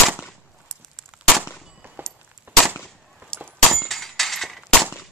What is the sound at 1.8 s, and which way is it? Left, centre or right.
Walk, right.